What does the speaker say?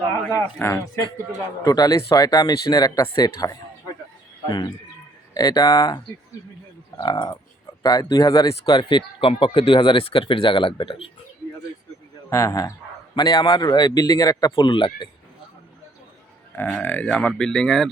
হ্যাঁ, টোটালি 6টা মেশিনের একটা সেট হয়। এটা প্রায় 2000 স্কোয়ার ফিট, কমপক্ষে 2000 স্কোয়ার ফিট জায়গা লাগবে এটার। হ্যাঁ হ্যাঁ, মানে আমার বিল্ডিংয়ের একটা ফুল লাগবে। এই যে আমার বিল্ডিংয়ের।